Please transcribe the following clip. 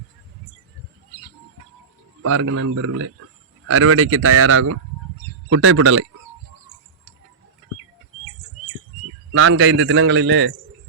பாருங்க நண்பர்களே, அறுவடைக்கு தயாராகும் குட்டை புடலை. 4-5 தினங்களிலே.